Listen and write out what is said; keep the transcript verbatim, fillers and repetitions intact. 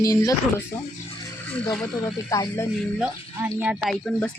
निंदलं थोडंसं गवत होतं ते काढलं, निंदलं आणि आता आई पण बसली.